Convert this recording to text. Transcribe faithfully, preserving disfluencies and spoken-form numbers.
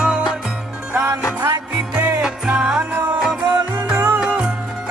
প্রাণ থাকিতে প্রাণ বন্ধু।